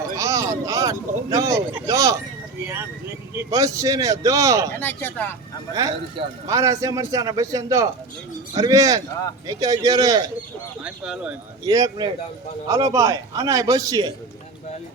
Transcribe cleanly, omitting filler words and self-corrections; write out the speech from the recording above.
7, 8, 9, 10. 210. હે? મારા છે મરચાના 210. અરવિંદ, મેં ક્યાં ઘેરે? એક મિનિટ. હાલો ભાઈ, આના 200.